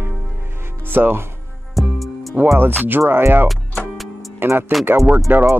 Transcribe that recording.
So while it's dry out, and I think I worked out all